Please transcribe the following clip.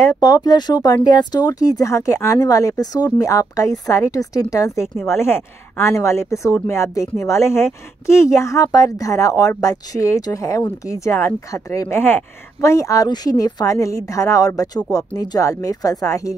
Popular show Pandya store की, जहां के आने वाले एपिसोड में आप कई सारे twist and turns देखने वाले हैं। आने वाले एपिसोड में आप देखने वाले हैं कि यहां पर धरा और बच्चे जो है उनकी जान खतरे में है। वहीं आरुषि ने फाइनली धरा और बच्चों को अपने जाल में फंसा ही।